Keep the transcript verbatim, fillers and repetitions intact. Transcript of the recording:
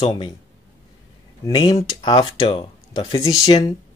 Named after the physician.